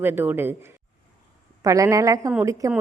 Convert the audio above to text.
பல நாளாக முடிக்க.